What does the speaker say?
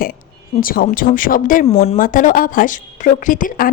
ঝমঝম শব্দের মন মাতালো আভাস প্রকৃতির।